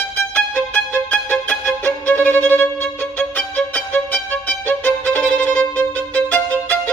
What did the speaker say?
(no speech)